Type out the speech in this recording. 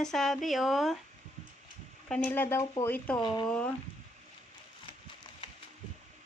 Sabi oh. Kanila daw po ito oh.